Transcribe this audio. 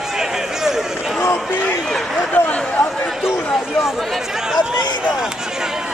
Rubi, le donne, avventura, gli uomini, cammina!